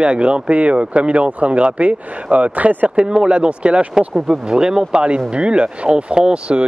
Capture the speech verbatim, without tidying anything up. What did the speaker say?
À grimper comme il est en train de grimper. Euh, très certainement, là, dans ce cas-là, je pense qu'on peut vraiment parler de bulle. En France,